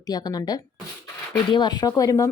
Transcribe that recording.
വൃത്തിയാക്കുന്നുണ്ട്. പുതിയ വർഷമൊക്കെ വരുമ്പം.